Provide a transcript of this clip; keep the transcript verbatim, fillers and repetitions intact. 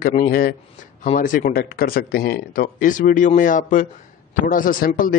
करनी है, हमारे से कांटेक्ट कर सकते हैं। तो इस वीडियो में आप थोड़ा सा सैंपल देख।